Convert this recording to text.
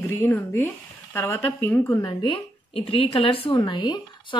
Green ఉంది, తర్వాత pink ఉందండి. ఈ 3 కలర్స్ ఉన్నాయి. సో